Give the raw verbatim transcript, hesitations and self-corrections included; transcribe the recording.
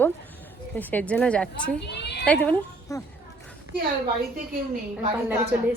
তো সের জন্য যাচ্ছি, তাই তো বলি? আর বাড়িতে কেউ নেই। পার্লারে চলে।